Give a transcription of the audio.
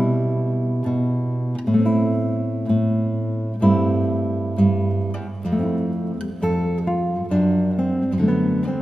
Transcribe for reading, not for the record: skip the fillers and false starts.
(no speech)